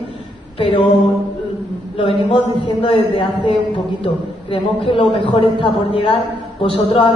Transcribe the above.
Pero lo venimos diciendo desde hace un poquito. Creemos que lo mejor está por llegar. Vosotros.